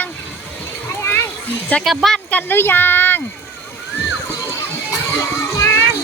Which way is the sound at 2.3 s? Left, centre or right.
Left.